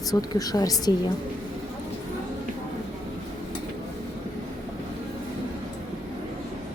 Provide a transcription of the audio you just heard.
Відсотків шерсті є.